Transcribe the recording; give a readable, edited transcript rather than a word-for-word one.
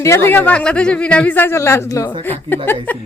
India থেকে বাংলাদেশে বিনা visa চলে আসলো। ভিসা কাকি লাগাইছিল।